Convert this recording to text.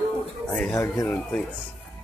Hey, have a good one. Thanks.